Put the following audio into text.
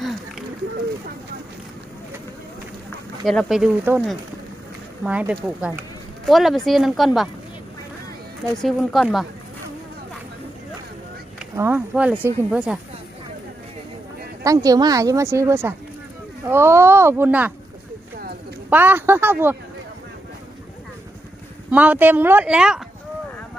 เดี๋ยวเราไปดูต้นไม้ไปปลูกกัน โอ้ เราไปซื้อนั้นก่อนบ่ เราซื้อพุ่นก่อนบ่ อ๋อ เพราะว่าเราซื้อขึ้นเพื่อซะ ตั้งเจียวมา จะมาซื้อเพื่อซะ โอ้ พุ่นน่ะ ป้าบัว เมาเต็มรถแล้ว